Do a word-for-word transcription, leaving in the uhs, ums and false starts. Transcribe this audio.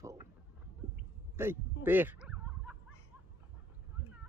Hey, Peer.